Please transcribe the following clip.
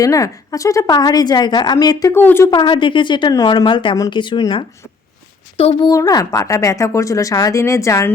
না। আচ্ছা, এটা পাহাড়ি জায়গা, আমি এর থেকেও উঁচু পাহাড় দেখেছি, এটা নর্মাল, তেমন কিছুই না। তবুও না পাটা ব্যথা করছিল সারাদিনের জার্নি।